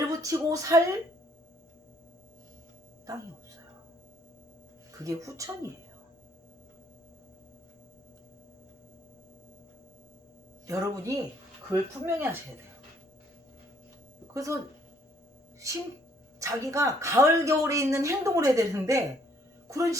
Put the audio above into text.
붙이고 살 땅이 없어요. 그게 후천이에요. 여러분이 그걸 분명히 하셔야 돼요. 그래서 자기가 가을 겨울에 있는 행동을 해야 되는데 그런.